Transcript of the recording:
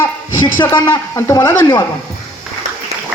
शिक्षकांना आणि तुम्हाला धन्यवाद मानतो.